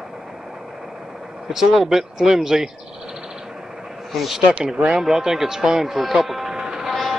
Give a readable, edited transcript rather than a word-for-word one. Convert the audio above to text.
It's a little bit flimsy when it's stuck in the ground, but I think it's fine for a couple.